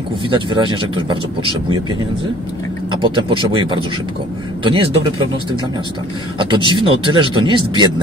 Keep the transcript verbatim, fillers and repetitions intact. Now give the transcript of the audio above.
Widać wyraźnie, że ktoś bardzo potrzebuje pieniędzy, Tak. a potem potrzebuje ich bardzo szybko. To nie jest dobry prognostyk dla miasta. A to dziwne o tyle, że to nie jest biedne.